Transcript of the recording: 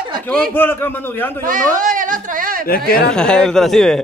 Que vos lo que vas manureando, yo no. Voy el otro, ya, Es que era El otro así, ve.